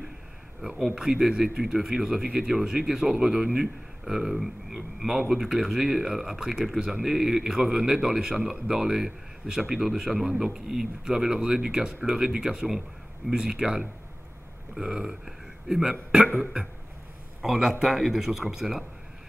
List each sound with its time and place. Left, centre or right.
0.9 s speech: centre
17.4 s a man's voice: centre